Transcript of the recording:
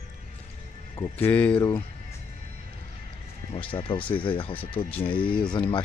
Coqueiro. Vou mostrar pra vocês aí a roça todinha aí, os animais.